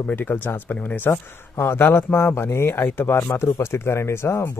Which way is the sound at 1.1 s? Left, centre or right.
Left.